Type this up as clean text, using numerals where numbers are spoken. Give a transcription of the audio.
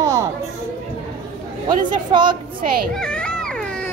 Frogs. What does the frog say?